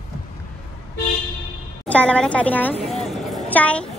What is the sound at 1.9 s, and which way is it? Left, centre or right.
Speech, centre.